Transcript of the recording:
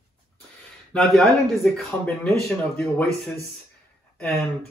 Now, the island is a combination of the oasis and